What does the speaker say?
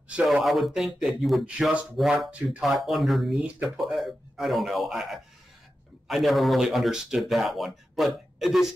So I would think that you would just want to tie underneath the, I don't know. I never really understood that one. But this